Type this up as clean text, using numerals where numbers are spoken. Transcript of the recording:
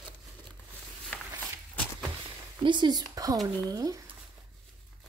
This is Pony.